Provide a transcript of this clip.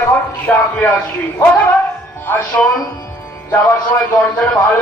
ডাকলে আসবি। আর শোন, যাওয়ার সময় দরজাটা ভালো।